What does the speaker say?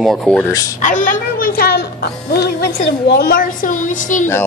More quarters. I remember one time when we went to the Walmart sewing machine. Now.